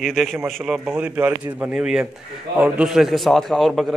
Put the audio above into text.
ये देखिए माशाल्लाह बहुत ही प्यारी चीज़ बनी हुई है। और दूसरे इसके साथ का और बकरा।